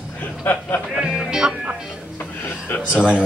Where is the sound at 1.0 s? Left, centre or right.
Centre.